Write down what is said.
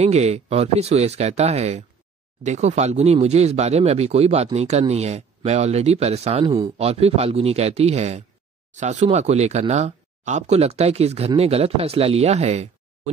और फिर सुरेश कहता है, देखो फाल्गुनी, मुझे इस बारे में अभी कोई बात नहीं करनी है, मैं ऑलरेडी परेशान हूँ। और फिर फाल्गुनी कहती है, सासू माँ को लेकर ना आपको लगता है कि इस घर ने गलत फैसला लिया है?